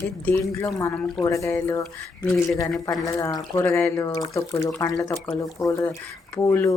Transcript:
దీంట్లో మనము కూరగాయలు నీళ్ళు కానీ, పండ్ల కూరగాయలు తొక్కులు, పండ్ల తొక్కలు, పూలు.